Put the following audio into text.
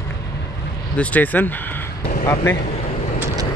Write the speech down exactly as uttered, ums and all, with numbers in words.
The station. आपने।